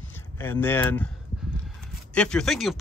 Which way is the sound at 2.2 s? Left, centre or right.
Centre.